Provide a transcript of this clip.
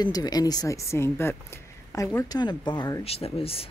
Didn't do any sightseeing, but I worked on a barge that was